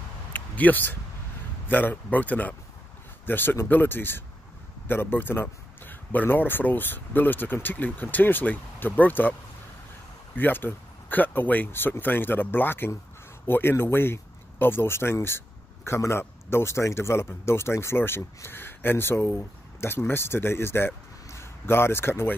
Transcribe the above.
gifts that are birthing up. There are certain abilities that are birthing up. But in order for those abilities to continuously to birth up, you have to cut away certain things that are blocking or in the way of those things coming up, those things developing, those things flourishing. And so that's my message today, is that God is cutting away.